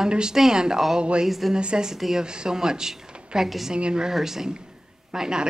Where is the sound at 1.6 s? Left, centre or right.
Right.